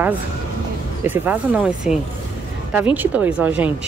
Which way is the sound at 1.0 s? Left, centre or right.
Centre.